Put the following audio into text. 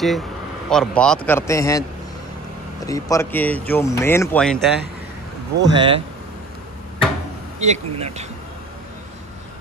और बात करते हैं रीपर के जो मेन पॉइंट है वो है, एक मिनट।